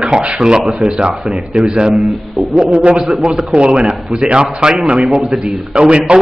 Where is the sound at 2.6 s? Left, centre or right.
Centre.